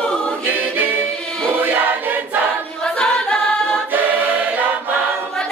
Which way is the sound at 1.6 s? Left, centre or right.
Right.